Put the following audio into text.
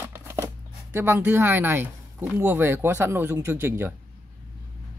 Cái băng thứ hai này cũng mua về có sẵn nội dung chương trình rồi.